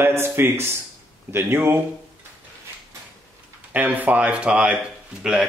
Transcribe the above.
Let's fix the new M5 type black.